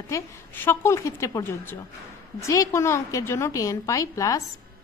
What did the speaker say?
সকল ক্ষেত্রে প্রযোজ্য, যে কোনো অঙ্কের জন্য TN পাই প্লাস।